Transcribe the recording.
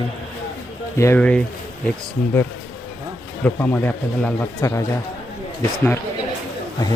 यावेळी एक सुंदर रूपामध्ये आपल्याला लालबागचा राजा दिसणार आहे.